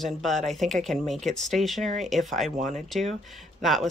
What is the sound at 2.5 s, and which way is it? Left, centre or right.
Speech, right.